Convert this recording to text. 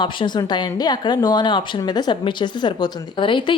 Options ఉంటాయండి. అక్కడ no అనే ఆప్షన్ మీద సబ్మిట్ చేస్తే సరిపోతుంది. ఎవరైతే